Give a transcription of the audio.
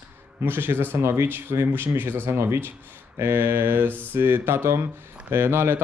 Muszę się zastanowić, w sumie musimy się zastanowić z tatą, no ale.